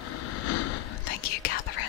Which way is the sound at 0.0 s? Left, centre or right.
Left.